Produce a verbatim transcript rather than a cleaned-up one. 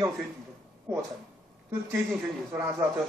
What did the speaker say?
用选举的过程，就接近选举的时候，让他知道这个。